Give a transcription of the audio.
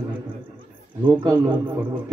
Lokalok Parv.